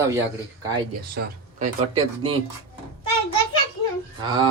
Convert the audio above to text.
આવી આગળ કાયદેસર કઈ ઘટે જ નહીં. હા.